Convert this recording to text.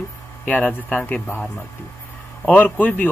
या राजस्थान के बाहर मालदीव। और कोई भी।